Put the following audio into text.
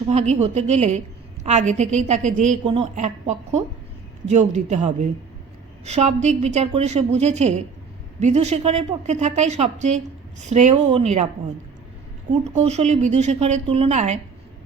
ভাগী হতে গেলে আগে থেকেই তাকে যে কোনো এক পক্ষ যোগ দিতে হবে। সব দিক বিচার করে সে বুঝেছে বিধুশেখরের পক্ষে থাকাই সবচেয়ে শ্রেয় ও নিরাপদ। কূটকৌশলী বিধুশেখরের তুলনায়।